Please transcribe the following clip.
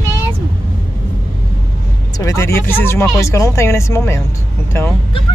Mesmo. Sorveteria precisa de uma coisa que eu não tenho nesse momento. Então...